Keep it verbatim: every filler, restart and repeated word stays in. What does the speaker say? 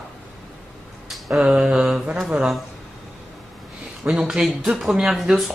Euh, voilà, voilà. Oui, donc les deux premières vidéos seront